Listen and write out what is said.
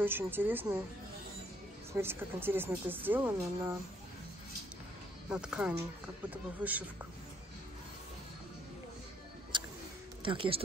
Очень интересные. Смотрите, как интересно это сделано на ткани, как будто бы вышивка. Так, я что